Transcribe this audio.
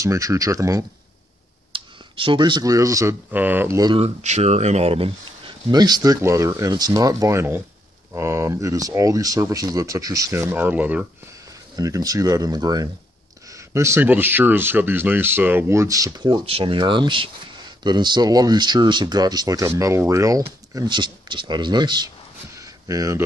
So make sure you check them out. So basically, as I said, leather chair and ottoman. Nice thick leather, and it's not vinyl. It is all these surfaces that touch your skin are leather, and you can see that in the grain. Nice thing about this chair is it's got these nice wood supports on the arms that instead a lot of these chairs have got just like a metal rail, and it's just not as nice. And